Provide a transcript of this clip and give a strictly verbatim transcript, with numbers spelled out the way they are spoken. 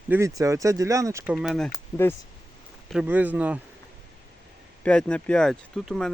Дивіться, оця діляночка в мене десь приблизно п'ять на п'ять. Тут у мене.